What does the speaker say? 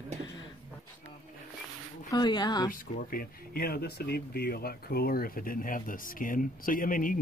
Oh, yeah. There's scorpion. You know, this would even be a lot cooler if it didn't have the skin. So, I mean, you can